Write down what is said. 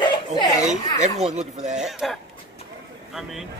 Okay, everyone's looking for that. I mean.